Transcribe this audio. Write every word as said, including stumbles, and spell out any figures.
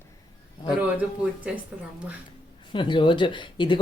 రోజు పూజ చేస్తుంది అమ్మ. రోజు ఇది.